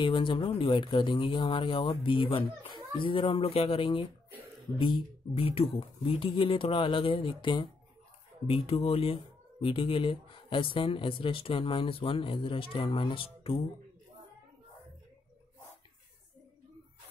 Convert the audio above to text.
A1 से हम लोग डिवाइड कर देंगे, ये हमारा क्या होगा B1। इसी तरह हम लोग क्या करेंगे B2 को, B2 के लिए थोड़ा अलग है, देखते हैं। B2 को लिए, B2 के लिए S n S raise to n minus 1 S raise to n minus 2।